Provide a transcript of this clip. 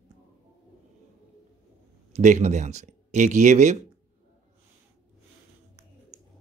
देखना ध्यान से, एक ये वेव।